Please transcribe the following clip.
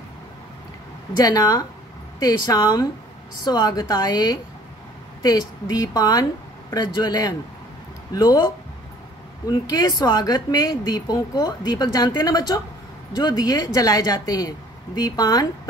जना तेषां स्वागताय ते दीपान प्रज्वलयन। लोग उनके स्वागत में दीपों को, दीपक जानते हैं ना बच्चों, जो दिए जलाए जाते हैं, दीपान।